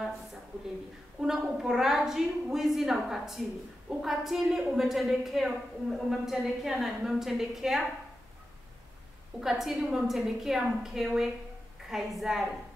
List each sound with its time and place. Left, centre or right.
1.2 s a woman's voice: centre
9.4 s a woman's voice: centre